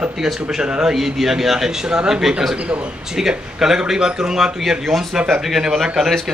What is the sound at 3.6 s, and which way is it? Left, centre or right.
A man's voice, centre.